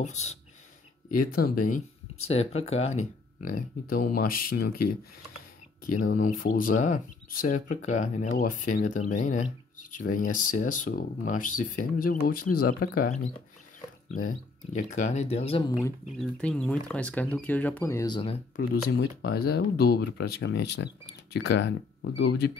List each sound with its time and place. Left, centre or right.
0.0 s speech: left
5.9 s speech: left
16.2 s speech: centre
18.9 s speech: left